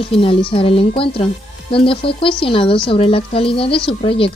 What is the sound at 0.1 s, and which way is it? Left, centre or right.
Speech, left.